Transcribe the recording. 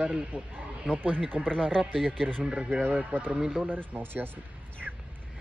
No puedes ni comprar la Raptor, ya quieres un refrigerador de $4,000. No seas.